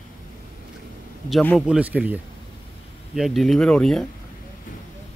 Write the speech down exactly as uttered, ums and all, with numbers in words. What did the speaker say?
Jammu police के लिए यह डिलीवर हो रही है।